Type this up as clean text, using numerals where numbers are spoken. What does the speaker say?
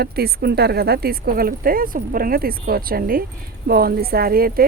తీసుకుంటారు కదా, తీసుకోగలిగితే శుభ్రంగా తీసుకోవచ్చండి. బాగుంది శారీ అయితే.